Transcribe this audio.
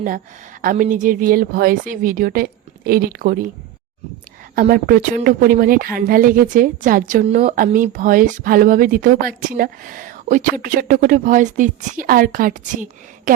না, আমি নিজের রিয়েল ভয়েসে ভিডিওটা এডিট করি। আমার প্রচণ্ড পরিমাণে ঠান্ডা লেগেছে, যার জন্য আমি ভয়েস ভালোভাবে দিতেও পারছি না। ওই ছোট্ট ছোট্ট করে ভয়েস দিচ্ছি আর কাটছি।